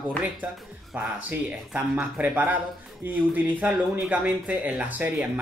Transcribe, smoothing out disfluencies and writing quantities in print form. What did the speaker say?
Currista, para así estar más preparados y utilizarlo únicamente en las series.